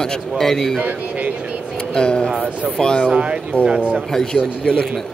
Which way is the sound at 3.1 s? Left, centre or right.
Right.